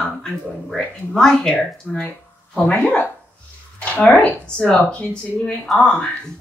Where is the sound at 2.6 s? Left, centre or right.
Centre.